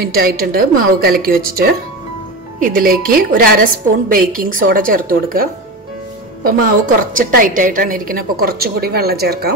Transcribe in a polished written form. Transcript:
Minute ആയിട്ടുണ്ട് മാവ് കലക്കി വെച്ചിട്ട്. ഇതിലേക്ക് ഒരു അര spoon baking soda ചേർത്ത് കൊടുക്കുക. അപ്പോൾ മാവ് കുറച്ച് ടൈറ്റായിട്ടാണ് ഇരിക്കുന്നത്. അപ്പോൾ കുറച്ചും കൂടി വെള്ളം ചേർക്കാം.